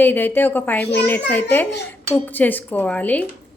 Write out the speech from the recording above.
ఇదైతే ఒక 5 మినిట్స్ అయితే కుక్ చేసుకోవాలి.